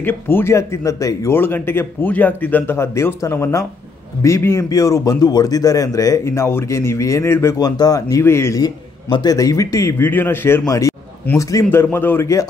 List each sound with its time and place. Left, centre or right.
0.0 s speech: left
1.3 s a man's voice: left
4.6 s speech: left
6.2 s a man's voice: left
7.5 s speech: left
8.2 s a man's voice: left
9.2 s speech: left
9.9 s a man's voice: left
10.7 s a man's voice: left
11.7 s a man's voice: left